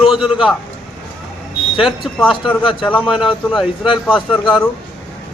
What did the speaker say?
రోజులుగా చర్చ్ పాస్టర్గా చలమణి అవుతున్న Israel pastor గారు.